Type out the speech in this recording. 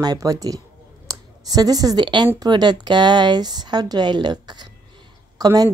My body. So this is the end product, guys. How do I look? Comment.